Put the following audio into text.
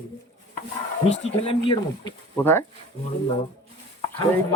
মিষ্টি খেলাম বিয়ের মধ্যে। কোথায়? তোমার হলো।